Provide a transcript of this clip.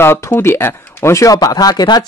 凸点，我们需要把它给它。